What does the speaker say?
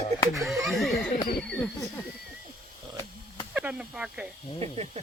તન પાકે.